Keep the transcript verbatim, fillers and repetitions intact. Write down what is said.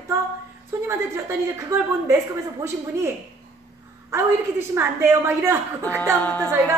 손님한테 드렸더니 이제 그걸 본 매스컴에서 보신 분이 아유, 이렇게 드시면 안 돼요 막 이래갖고 그 다음부터 저희가.